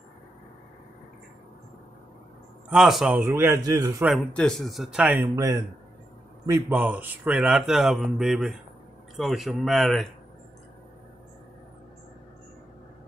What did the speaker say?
Hot sauce, we got Jesus right with this is Italian blend meatballs straight out the oven, baby. Kosher Matty.